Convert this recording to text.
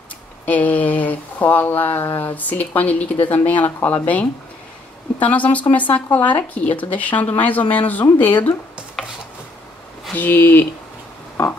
Cola de silicone líquida também, ela cola bem. Então, nós vamos começar a colar aqui. Eu tô deixando mais ou menos um dedo de... Ó,